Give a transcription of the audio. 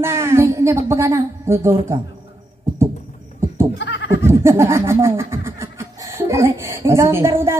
Ania bagbagana? Gawar ka. Utog, utog, utog. Kunana mo. Alay, ikaw ang garuda.